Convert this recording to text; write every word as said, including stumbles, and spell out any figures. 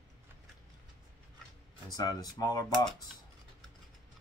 Inside the smaller box.